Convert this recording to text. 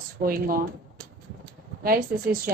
Going on. Guys, this is